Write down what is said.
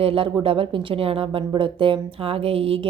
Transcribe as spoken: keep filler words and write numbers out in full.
ಎಲ್ಲರಿಗೂ ಡಬಲ್ ಪಿಂಚಣಿ ಹಣ ಬಂದ್ಬಿಡುತ್ತೆ, ಹಾಗೆ ಹೀಗೆ.